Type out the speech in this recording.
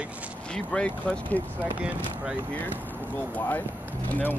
E-brake, clutch kick second right here to go wide, and then.